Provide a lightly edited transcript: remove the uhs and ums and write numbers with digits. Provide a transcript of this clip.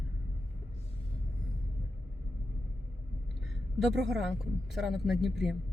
Доброго ранку, це ранок на Дніпрі.